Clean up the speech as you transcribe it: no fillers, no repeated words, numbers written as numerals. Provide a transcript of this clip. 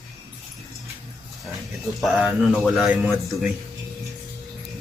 Ito paano nawala yung mga dumi.